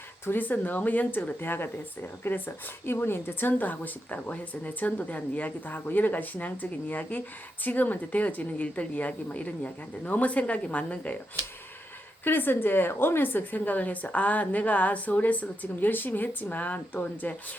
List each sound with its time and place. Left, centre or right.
0.3 s a woman's voice: left
12.2 s a woman's voice: left